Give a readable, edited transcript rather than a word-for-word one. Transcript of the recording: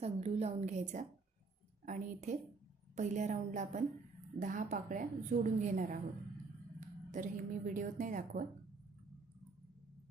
Glue लावून घ्यायचा आणि इथे पहिल्या राऊंडला आपण 10 पाकळ्या जोडून घेणार आहोत. तर हे मी व्हिडिओत नाही दाखवत.